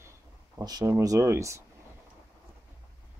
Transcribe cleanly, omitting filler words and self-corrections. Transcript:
I'll show Missouri's.